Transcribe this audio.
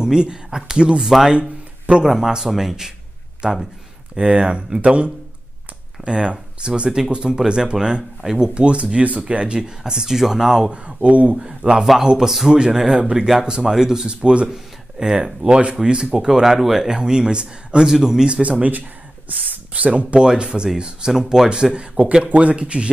Dormir, aquilo vai programar sua mente, sabe? Então, se você tem costume, por exemplo, né, aí o oposto disso, que é de assistir jornal ou lavar roupa suja, né, brigar com seu marido ou sua esposa, lógico, isso em qualquer horário é ruim, mas antes de dormir, especialmente, você não pode fazer isso. Você não pode. Qualquer coisa que te